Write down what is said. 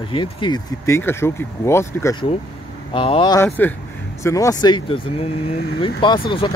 A gente que tem cachorro, que gosta de cachorro, você não aceita, você nem passa na sua